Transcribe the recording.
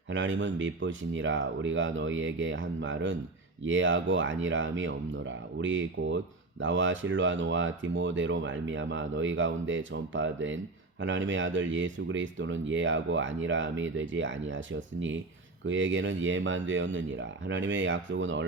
하나님은 미쁘시니라. 우리가 너희에게 한 말은 예하고 아니라함이 없노라. 우리 곧 나와 실루아노와 디모데로 말미암아 너희 가운데 전파된 하나님의 아들 예수 그리스도는 예하고 아니라함이 되지 아니하셨으니 그에게는 예만 되었느니라. 하나님의 약속은.